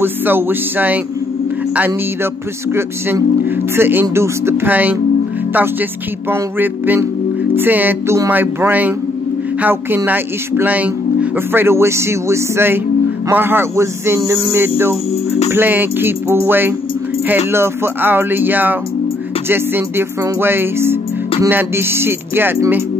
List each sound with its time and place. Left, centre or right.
0.0 s speech: centre
2.7 s speech: centre
6.3 s speech: centre